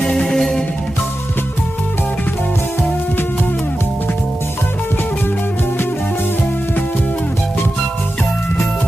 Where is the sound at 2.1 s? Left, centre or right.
Left.